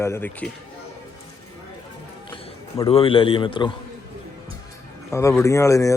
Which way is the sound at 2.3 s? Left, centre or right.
Centre.